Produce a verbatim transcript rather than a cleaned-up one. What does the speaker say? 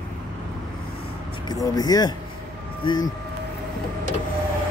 Let's get over here and.